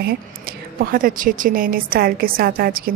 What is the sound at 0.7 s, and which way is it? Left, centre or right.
A woman's voice, right.